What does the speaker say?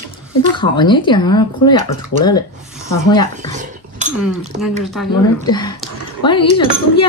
那咋好呢？顶上窟窿眼儿出来了，大红眼儿。嗯，那就是大我这，我还有一小偷眼。